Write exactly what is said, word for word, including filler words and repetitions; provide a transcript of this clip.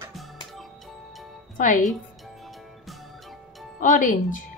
Five, orange.